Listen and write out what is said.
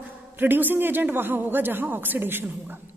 Reducing agent वहां होगा जहां ऑक्सीडेशन होगा।